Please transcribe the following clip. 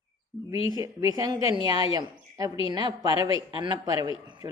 விகங்க நியாயம் அப்படின்னா பறவை, அன்னப்பறவை.